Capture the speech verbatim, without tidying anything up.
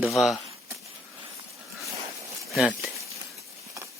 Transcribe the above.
Два. Гляньте.